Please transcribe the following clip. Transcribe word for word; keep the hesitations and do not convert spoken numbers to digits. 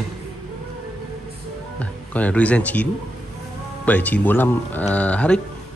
Đây, con này Ryzen chín bảy chín bốn lăm uh, hát ích.